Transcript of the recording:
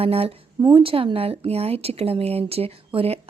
ஆனால் மூன்றாம் நாள் ஞாயிற்றுக்கிழமை அன்று ஒரு